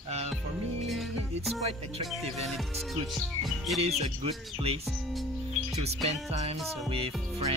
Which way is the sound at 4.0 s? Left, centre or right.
Centre.